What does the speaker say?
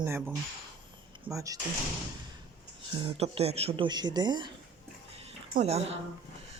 Небом. Бачите? Тобто, якщо дощ іде, Оля.